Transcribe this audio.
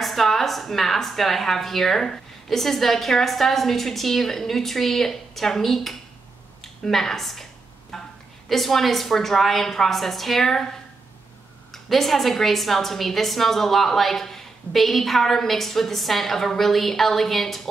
Kerastase mask that I have here. This is the Kerastase Nutritive Nutri Thermique Mask. This one is for dry and processed hair. This has a great smell to me. This smells a lot like baby powder mixed with the scent of a really elegant